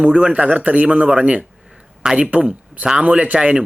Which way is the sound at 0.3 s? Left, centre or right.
Right.